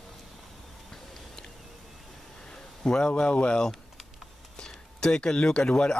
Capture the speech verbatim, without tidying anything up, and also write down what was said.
Well, well, well. Take a look at what